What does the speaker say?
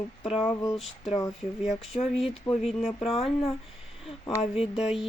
Правил штрафів. Якщо відповідь неправильна, а віддає.